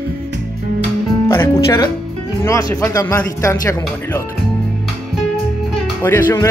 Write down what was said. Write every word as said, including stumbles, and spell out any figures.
Para escuchar no hace falta más distancia como con el otro. Podría ser un